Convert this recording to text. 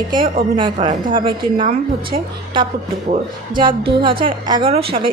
অভিনয় করেন। ধারাবাহিকটির নাম হচ্ছে টাপুর টুপুর, যা 2011 সালে।